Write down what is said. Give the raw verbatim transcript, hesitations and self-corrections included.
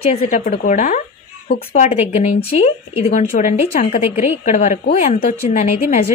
చేసేటప్పుడు కూడా hook spot దగ్గర నుంచి ఇదిగోండి చూడండి, చంక దగ్గర ఇక్కడ వరకు ఎంత వచ్చింది అనేది మెజర్.